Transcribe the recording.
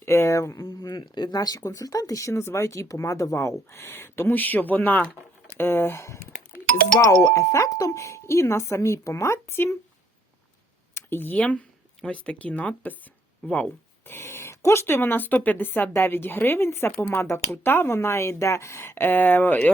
Наші консультанти ще називають її помада Вау, тому що вона з вау-ефектом, і на самій помадці є ось такий надпис "Вау". Коштує вона 159 гривень, це помада крута, вона йде.